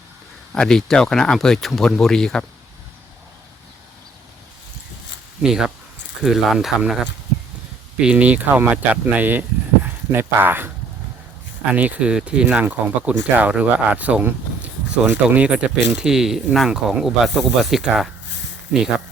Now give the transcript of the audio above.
อดีตเจ้าคณะอำเภอชุมพลบุรีครับ นี่ครับคือลานธรรมนะครับ ปีนี้เข้ามาจัดในป่า อันนี้คือที่นั่งของพระคุณเจ้าหรือว่าอาจสงฆ์ส่วนตรงนี้ก็จะเป็นที่นั่งของอุบาสกอุบาสิกา นี่ครับ